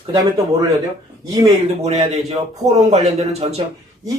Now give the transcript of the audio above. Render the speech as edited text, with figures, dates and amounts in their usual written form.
그 다음에 또 뭐를 해야 돼요? 이메일도 보내야 되죠. 포럼 관련되는 전체.